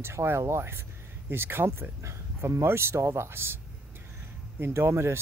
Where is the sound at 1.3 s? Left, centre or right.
Right.